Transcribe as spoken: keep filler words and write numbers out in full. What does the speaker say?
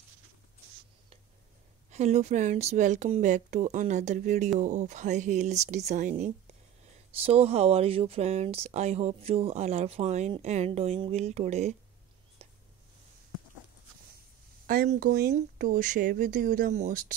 Hello friends, welcome back to another video of high heels designing. So how are you friends? I hope you all are fine and doing well today. I am going to share with you the most